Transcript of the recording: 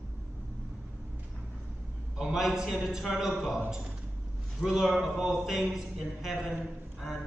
Almighty and eternal God, ruler of all things in heaven and